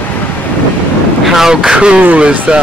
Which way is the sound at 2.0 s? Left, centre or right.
Right.